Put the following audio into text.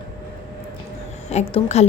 একদম খালি।